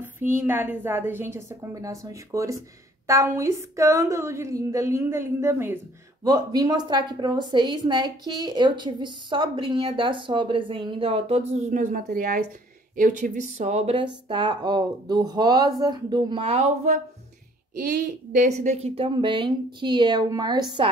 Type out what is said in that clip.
Finalizada, gente, essa combinação de cores tá um escândalo de linda, linda, linda mesmo. Vim mostrar aqui pra vocês, né, que eu tive sobrinha das sobras ainda, ó, todos os meus materiais eu tive sobras, tá? Ó, do rosa, do malva e desse daqui também, que é o Marçal.